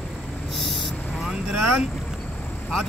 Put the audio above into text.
Andren.